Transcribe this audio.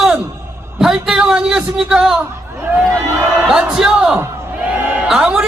8대0 아니겠습니까? 맞지요? 아무리.